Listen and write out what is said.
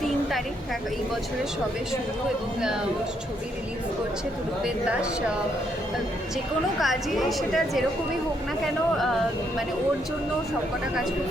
3 তারিখ এই বছরের সবে শুরু এবং ওর ছবি রিলিজ করছে তুরুপের তাস। যে কোনো কাজই সেটা যেরকমই হোক না কেন, মানে ওর জন্য সবকটা কাজ খুব।